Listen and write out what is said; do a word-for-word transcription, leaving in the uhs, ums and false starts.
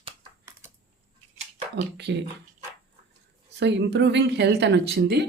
Okay, so improving health అని వచ్చింది.